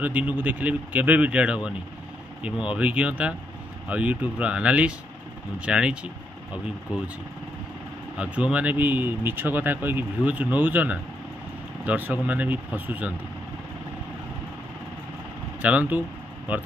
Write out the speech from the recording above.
ଦିନକୁ ଦେଖିଲେ ବି କେବେ ବି ଡେଡ଼୍ ହେବନି। ଏ ମୋ ଅଭିଜ୍ଞତା ଆଉ ୟୁଟ୍ୟୁବ୍ର ଆନାଲିଷ୍ଟ, ମୁଁ ଜାଣିଛି, ଅଭି କହୁଛି। ଆଉ ଯେଉଁମାନେ ବି ମିଛ କଥା କହିକି ଭ୍ୟୁଜ୍ ନେଉଛ ନା, ଦର୍ଶକମାନେ ବି ଫସୁଛନ୍ତି। ଚାଲନ୍ତୁ।